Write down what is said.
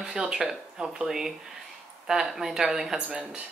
Field trip, hopefully, that my darling husband